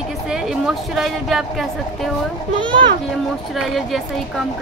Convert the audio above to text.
तरीके से ये मॉइस्चराइजर भी आप कह सकते हो, क्योंकि ये मॉइस्चराइजर जैसा ही काम।